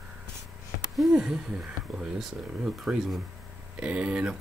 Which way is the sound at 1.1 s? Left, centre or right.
Centre.